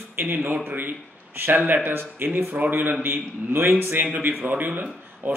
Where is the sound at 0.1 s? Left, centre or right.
Right.